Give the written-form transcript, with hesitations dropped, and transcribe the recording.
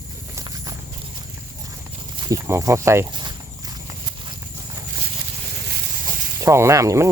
อีกหมองเขาใส่ ช่องน้ำนี่มัน